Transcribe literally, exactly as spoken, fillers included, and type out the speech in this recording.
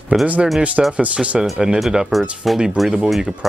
But this is their new stuff. It's just a, a knitted upper. It's fully breathable. You could probably